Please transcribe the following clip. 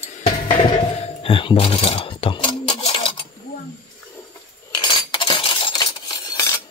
ຮະ ບອກແລ້ວກໍເອົາຕ້ອງ.